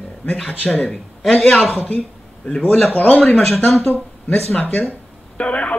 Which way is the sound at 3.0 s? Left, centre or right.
Left.